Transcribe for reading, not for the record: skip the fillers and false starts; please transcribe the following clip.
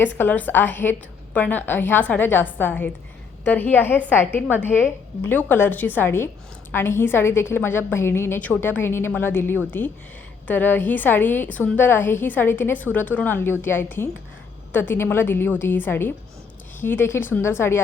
Colours आहेत, पण ह्या साड्या जास्त आहेत. तर ही आहे सॅटिनमध्ये ब्ल्यू कलरची साडी आणि ही साडी देखील माझ्या बहिणीने, छोट्या बहिणीने मला दिली होती. तर ही साडी सुंदर आहे. ही साडी तिने सुरतवरून आणली होती I think. तर तिने मला दिली होती ही साडी. ही देखील सुंदर साडी.